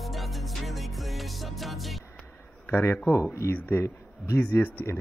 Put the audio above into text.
Nothing's really clear, sometimes it Kariakoo is the busiest and